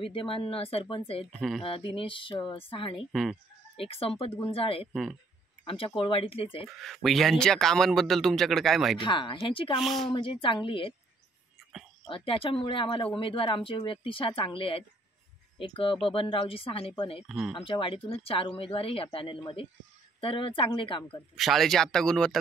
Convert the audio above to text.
विद्यमान सरपंच आहेत दिनेश सहाणे, एक संपत गुंजाळ आहेत, आमच्या कोळवाडीतलेच आहेत. मग ह्यांच्या कामांबद्दल तुमच्याकडे काय माहिती? हा, ह्यांची कामं म्हणजे चांगली आहेत, त्याच्यामुळे आम्हाला उमेदवार आमचे व्यक्तिशः चांगले आहेत. एक बबनरावजी सहाणे पण आहेत, आमच्या वाडीतूनच 4 उमेदवार आहे या पॅनेलमध्ये, तर चांगले काम करतात. शाळेची आता गुणवत्ता.